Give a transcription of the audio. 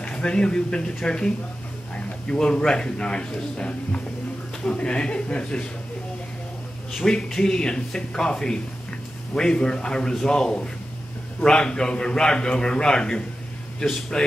Have any of you been to Turkey? You will recognize this then. Okay? This is sweet tea and thick coffee waver our resolve. Rug over rug over rug. Display.